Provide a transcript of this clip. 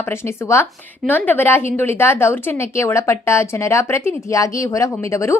ಪ್ರಶ್ನಿಸುವ ನೊಂದವರ, ಹಿಂದುಳಿದ, ದೌರ್ಜನ್ಯಕ್ಕೆ ಒಳಪಟ್ಟ ಜನರ ಪ್ರತಿನಿಧಿಯಾಗಿ ಹೊರಹೊಮ್ಮಿದವರು.